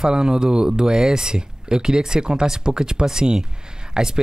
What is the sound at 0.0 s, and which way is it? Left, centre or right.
Speech, centre.